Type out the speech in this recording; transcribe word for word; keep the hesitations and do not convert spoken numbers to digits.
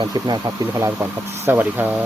กันคลิปหน้าครับคลิปนี้ขอลาไปก่อนครับ สวัสดีครับ